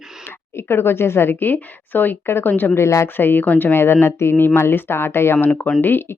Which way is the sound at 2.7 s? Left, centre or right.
Left.